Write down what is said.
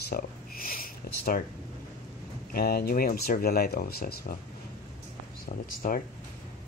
So let's start. And you may observe the light also as well. So let's start.